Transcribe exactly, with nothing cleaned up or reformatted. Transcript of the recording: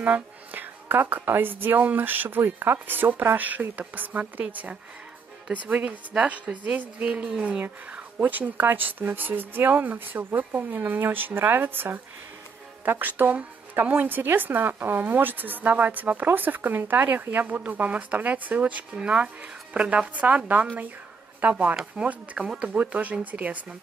Как сделаны швы, как все прошито, посмотрите. То есть вы видите, да, что здесь две линии. Очень качественно все сделано, все выполнено, мне очень нравится. Так что, кому интересно, можете задавать вопросы в комментариях, я буду вам оставлять ссылочки на продавца данных товаров. Может быть, кому-то будет тоже интересно.